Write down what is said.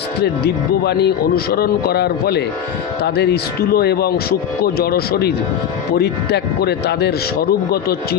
দিব্যবাণী অনুসরণ করার ফলে তাদের স্থূল এবং সূক্ষ্ম জড়শরীর পরিত্যাগ করে তাদের স্বরূপগত।